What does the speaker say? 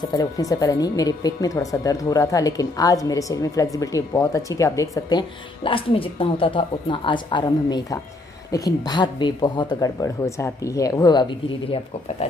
से पहले, उठने से पहले नहीं, मेरे पेट में थोड़ा सा दर्द हो रहा था, लेकिन आज मेरे शरीर में फ्लेक्सिबिलिटी बहुत अच्छी थी। आप देख सकते हैं लास्ट में जितना होता था उतना आज आरंभ में ही था, लेकिन बात भी बहुत गड़बड़ हो जाती है, वो अभी धीरे धीरे आपको पता।